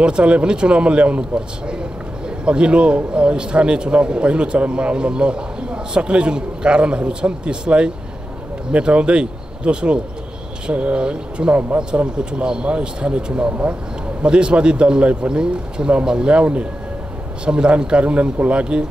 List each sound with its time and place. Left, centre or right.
0.0 s a man's voice: right
13.5 s speech: right
14.2 s a man's voice: right